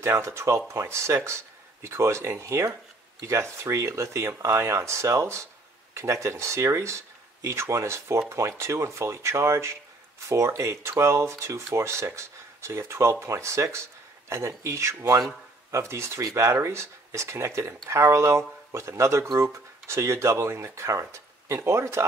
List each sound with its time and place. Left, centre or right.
0.0 s speech: right